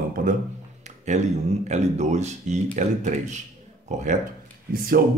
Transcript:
Lâmpada L1, L2 e L3, correto? E se algum